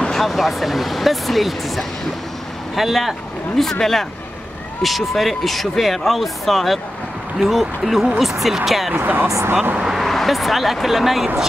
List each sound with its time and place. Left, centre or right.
0.0 s speech: centre
8.9 s speech: right
9.9 s speech: centre